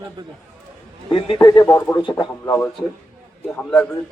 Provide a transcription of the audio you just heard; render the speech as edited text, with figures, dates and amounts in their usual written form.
দিল্লিতে যে বর্বরোচিত হামলা হয়েছে, এই হামলার বিরুদ্ধে।